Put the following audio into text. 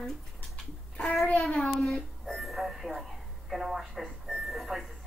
I already have a helmet. I have a feeling. Gonna watch this. This place is.